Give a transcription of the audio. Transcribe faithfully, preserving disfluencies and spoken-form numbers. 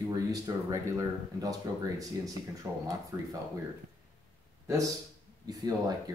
You were used to a regular industrial grade C N C control, Mach three felt weird. This, you feel like you're